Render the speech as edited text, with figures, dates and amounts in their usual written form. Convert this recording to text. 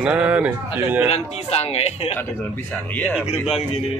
Nah nih view-nya. Ada jalan pisang ya. Ada jalan pisang, iya. Di gerbang gini.